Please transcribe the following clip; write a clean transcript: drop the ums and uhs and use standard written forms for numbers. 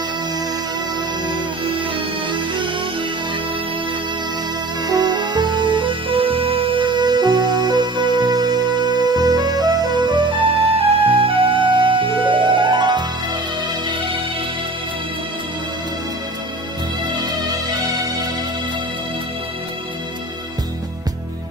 (no speech)